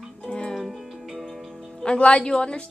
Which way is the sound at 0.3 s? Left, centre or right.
Centre.